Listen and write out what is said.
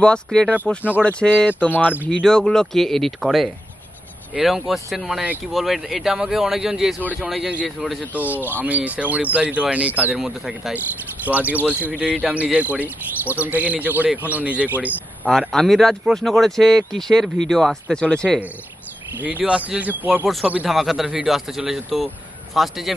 বস creator প্রশ্ন করেছে, তোমার ভিডিওগুলো কে এডিট করে? এরকম কোশ্চেন মানে কি বলবো, এটা আমাকে অনেকজন জিজ্ঞেস করেছে, তো আমি সেরকম রিপ্লাই দিতে পারিনি, কাজের মধ্যে থাকি তাই। তো আজকে বলছি ভিডিও এডিট আমি নিজেই করি, প্রথম থেকে নিজে করি, এখনও নিজে করি। আর আমির রাজ প্রশ্ন করেছে, কিসের ভিডিও আসতে চলেছে? ভিডিও আসতে চলেছে পরপর সবই ধামাকাদার ভিডিও আসতে চলেছে। তো ফার্স্টে যে